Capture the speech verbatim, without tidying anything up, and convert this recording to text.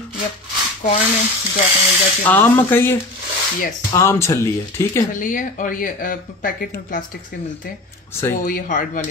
या कॉर्न है जो आपको मिल जाती है। आम मकई है। यस। आम छल्ली है, ठीक है। छल्ली है और ये पैकेट में प्लास्टिक के मिलते हैं। सही। वो ये हार्ड वाले।